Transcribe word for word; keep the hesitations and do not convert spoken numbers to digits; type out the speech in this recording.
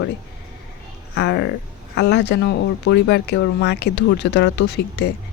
করে। আর আল্লাহ যেন ওর পরিবারকে, ওর মাকে ধৈর্য ধরার তৌফিক দেয়।